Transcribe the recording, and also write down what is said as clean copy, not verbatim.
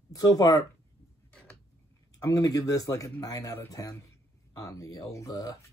So far, I'm going to give this like a 9 out of 10 on the old